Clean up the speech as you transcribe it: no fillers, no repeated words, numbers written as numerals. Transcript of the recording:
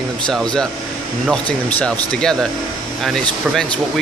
Themselves up, knotting themselves together, and it prevents what we